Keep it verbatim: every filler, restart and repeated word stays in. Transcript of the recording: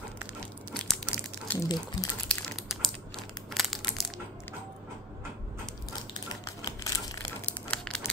ये देखो।